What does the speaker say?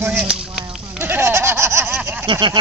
Go ahead.